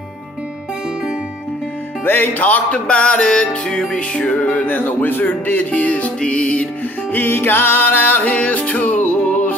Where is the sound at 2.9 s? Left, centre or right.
Left.